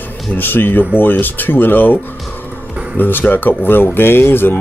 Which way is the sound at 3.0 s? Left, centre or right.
Left.